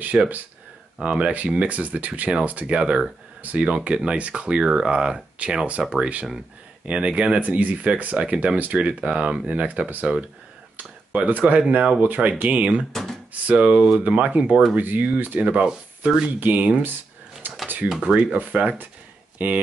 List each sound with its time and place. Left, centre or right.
0.1 s speech: centre
12.9 s speech: centre
13.3 s speech: right
15.4 s speech: right
16.3 s speech: right
18.0 s speech: right